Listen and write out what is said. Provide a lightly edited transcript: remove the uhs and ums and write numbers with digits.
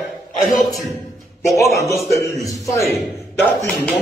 I helped you. But all I'm just telling you is fine. That thing you want.